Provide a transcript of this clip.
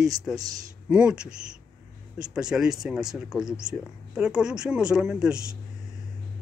Muchos especialistas en hacer corrupción. Pero corrupción no solamente es